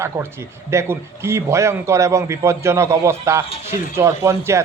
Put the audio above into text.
করছি। দেখুন কি ভয়ঙ্কর এবং বিপজ্জনক অবস্থা শিলচর পঞ্চায়েত।